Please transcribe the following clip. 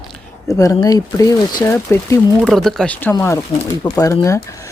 இது பாருங்கள், இப்படியே வச்சா பெட்டி மூடுறது கஷ்டமாக இருக்கும். இப்போ பாருங்கள்.